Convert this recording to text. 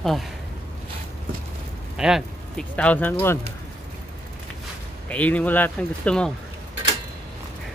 Ah. Ayan, 6,000 won. Kainin mo lahat ng gusto mo.